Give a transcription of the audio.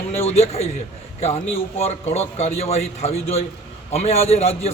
અમને એવું દેખાય છે કે આની ઉપર કડક કાર્યવાહી થવી જોઈએ. અમે આજે રાજ્ય